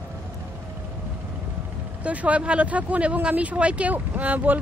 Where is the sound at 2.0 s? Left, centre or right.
Centre.